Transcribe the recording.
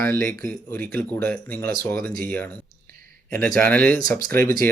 ചാനലിലേക്ക് ഒരിക്കൽ കൂടെ നിങ്ങളെ സ്വാഗതം ചെയ്യുകയാണ്. എന്റെ ചാനൽ സബ്സ്ക്രൈബ്.